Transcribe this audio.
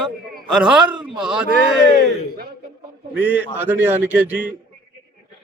हर हर महादेव. मी आदरणीय अनिकेतजी.